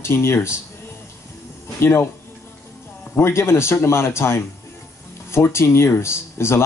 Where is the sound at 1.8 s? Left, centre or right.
Left.